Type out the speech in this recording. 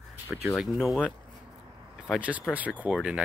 But you're like, you know what? If I just press record and I